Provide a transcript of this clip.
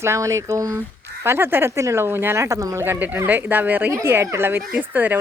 അസ്സലാമു അലൈക്കും. പലതരത്തിലുള്ള ഊഞ്ഞാലാട്ടം നമ്മൾ കണ്ടിട്ടുണ്ട്. ഇതാ വെറൈറ്റി ആയിട്ടുള്ള വ്യത്യസ്ത തരം.